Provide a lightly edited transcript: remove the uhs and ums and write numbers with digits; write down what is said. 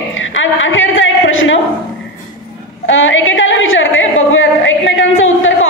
अखेरचा एक प्रश्न एकेकाला विचारते, बघूयात एकमेकांचं उत्तर.